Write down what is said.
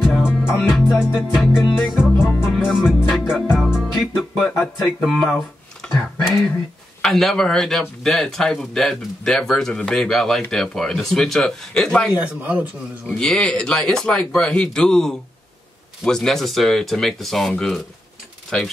I'm the type to take a nigga home from him and take her out. Keep the butt, I take the mouth. DaBaby. I never heard that type of that version of DaBaby. I like that part. The switch up. It's like he has some auto-tune as well. Yeah, like it's like, bro, he do what's necessary to make the song good. Type.